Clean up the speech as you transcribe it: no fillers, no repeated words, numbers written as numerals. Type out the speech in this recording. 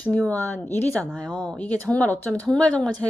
중요한 일이잖아요. 이게 정말 어쩌면 정말 정말 제